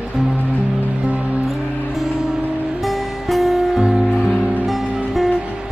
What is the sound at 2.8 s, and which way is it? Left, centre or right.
Music, centre.